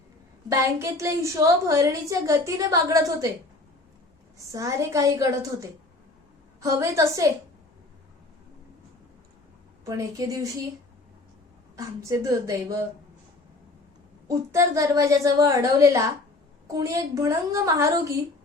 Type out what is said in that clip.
बँकेतले हिशोब हरणीच्या गतीने बागडत होते. सारे काही घडत होते हवे तसे. पण एके दिवशी आमचे दुर्दैव, उत्तर दरवाजाजवळ अडवलेला कुणी एक भणंग महारोगी.